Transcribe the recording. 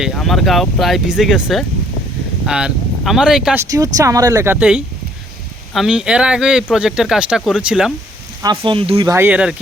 আমার গাও প্রায় ভিজে গেছে। আর আমার এই কাজটি হচ্ছে আমার এলাকাতেই। আমি এর আগে এই প্রজেক্টের কাজটা করেছিলাম, আপন দুই ভাইয়ের।